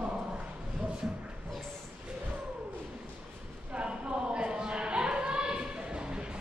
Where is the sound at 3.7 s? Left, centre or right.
Right.